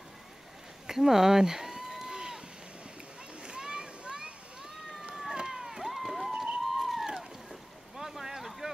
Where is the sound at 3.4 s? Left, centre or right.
Right.